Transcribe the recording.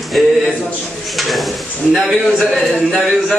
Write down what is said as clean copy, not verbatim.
Nawiązanie.